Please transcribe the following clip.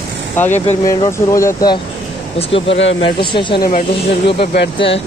आगे फिर main road शुरू हो जाता है, उसके ऊपर मेट्रो स्टेशन है, मेट्रो स्टेशन के ऊपर बैठते हैं।